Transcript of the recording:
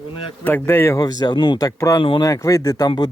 Воно як Так де його взяв? Ну так правильно, воно як вийде, там буде.